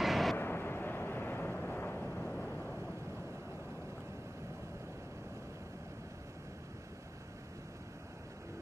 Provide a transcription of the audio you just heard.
(no speech)